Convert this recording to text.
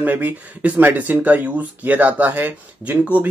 में भी इस मेडिसिन का यूज किया जाता है। जिनको भी